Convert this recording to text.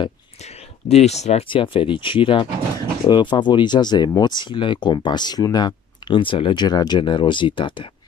Distracția, fericirea, favorizează emoțiile, compasiunea, înțelegerea, generozitatea.